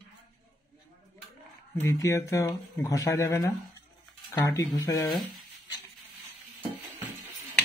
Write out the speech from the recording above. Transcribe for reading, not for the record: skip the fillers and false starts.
দ্বিতীয়ত ঘষা যাবে না, কাঠই ঘষা যাবে।